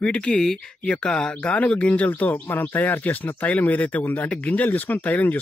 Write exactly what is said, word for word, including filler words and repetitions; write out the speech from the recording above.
వీటికి ఈ యొక్క గానుగ గింజలతో మనం తయారు చేసిన తైలం ఏదైతే ఉందో, అంటే గింజలు తీసుకొని తైలం.